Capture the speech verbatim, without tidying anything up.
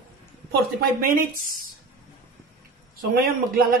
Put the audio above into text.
forty-five minutes. So ngayon maglalagay